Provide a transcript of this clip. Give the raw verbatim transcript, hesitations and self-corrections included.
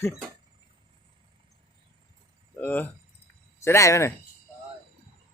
เออ ใช้ได้ไหมเนี่ย